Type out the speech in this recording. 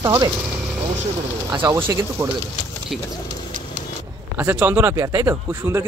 হবে? অবশ্যই করে দেবো। আচ্ছা, অবশ্যই কিন্তু করে দেবে, ঠিক আছে। আচ্ছা, চন্দনা পেয়ার তাই তো? খুব সুন্দর।